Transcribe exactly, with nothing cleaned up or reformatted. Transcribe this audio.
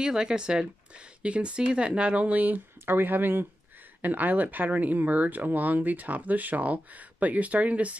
Like I said, you can see that not only are we having an eyelet pattern emerge along the top of the shawl, but you're starting to see